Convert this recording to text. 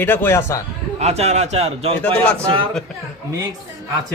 এটা কই আচার? আচার, আচার, জলপাই আচার মিক্স আছে।